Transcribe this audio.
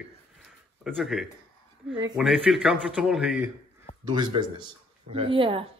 It's okay. When he feel comfortable, he do his business. Okay. Yeah.